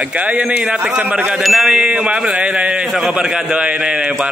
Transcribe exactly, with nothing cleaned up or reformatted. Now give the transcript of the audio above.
Kaya na yung natik sa barkada namin. Umabot, ayun, ayun, isang kabarkada, ayun, ayun, ayun.